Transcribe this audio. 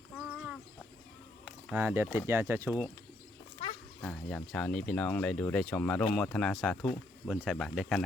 เดี๋ยวติดยาจะชู ยามเช้านี้พี่น้องได้ดูได้ชมมาร่วมโมทนาสาธุบุญใส่บาตรด้วยกัน.